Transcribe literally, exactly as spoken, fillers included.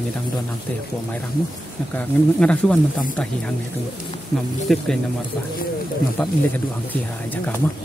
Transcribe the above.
Ngidang don hang te po mai rang mo naka ngarang suan mentam tahi hang itu ngam tip ke nomor ba ngam pat le kadu hang ki ha jaka ma.